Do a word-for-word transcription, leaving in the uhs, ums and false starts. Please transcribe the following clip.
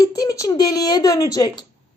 Ettiğim için deliye dönecek.